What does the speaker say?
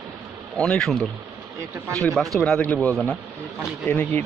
অনেক সুন্দর, আসলে বাস্তবে না দেখলে বোঝা যায় না। এ নাকি।